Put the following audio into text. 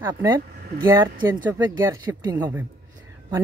আপনার gear change হবে, gear shifting হবে। মানে।